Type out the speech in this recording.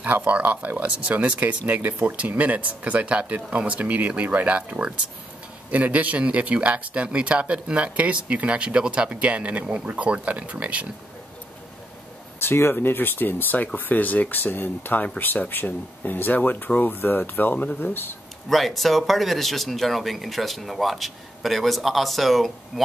How far off I was. So in this case, negative 14 minutes, because I tapped it almost immediately right afterwards. In addition, if you accidentally tap it in that case, you can actually double tap again and it won't record that information. So you have an interest in psychophysics and time perception, and is that what drove the development of this? Right, so part of it is just in general being interested in the watch, but it was also